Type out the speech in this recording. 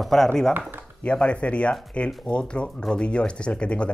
Para arriba y aparecería el otro rodillo. Este es el que tengo también.